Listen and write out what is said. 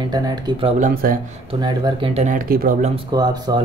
Internet की problems हैं तो नेटवर्क इंटरनेट की प्रॉब्लम्स को आप सॉल्व।